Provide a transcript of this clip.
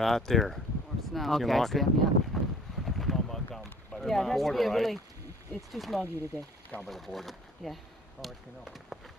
Out there. More snow. Okay, I see him, yeah. Down by the border, Yeah, it has to be a right? really, it's too smoggy today. Down by the border. Yeah. Oh, actually, no.